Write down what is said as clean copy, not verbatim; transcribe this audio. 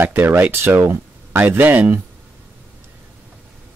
Back there, right? So I then